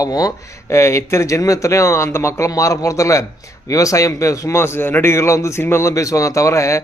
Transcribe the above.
எத்தனை ஜென்மத்துலையும் அந்த மக்களும் மாற போகிறதில்ல. விவசாயம் சும்மா நடிகர்கள்லாம் வந்து சினிமாவில் தான் பேசுவாங்க தவிர.